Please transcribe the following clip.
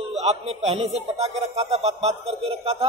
आपने पहले से पटा के रखा था, बात बात करके रखा था।